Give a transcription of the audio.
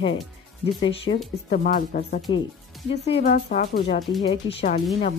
है जिसे शिव इस्तेमाल कर सके, जिससे ये बात साफ हो जाती है कि शालीन अब।